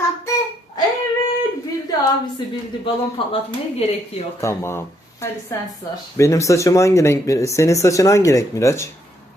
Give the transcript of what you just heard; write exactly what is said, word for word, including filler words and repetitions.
Evet, bildi abisi bildi. Balon patlatmaya gerek yok. Tamam. Hadi sen sor. Benim saçım hangi renk? Senin saçın hangi renk Miraç?